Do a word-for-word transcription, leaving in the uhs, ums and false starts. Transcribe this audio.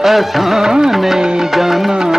असां नहीं जाना।